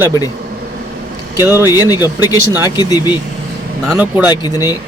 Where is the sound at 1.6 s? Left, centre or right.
Centre.